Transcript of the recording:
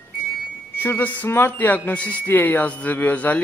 Şurada Smart Diagnosis diye yazdığı bir özellik.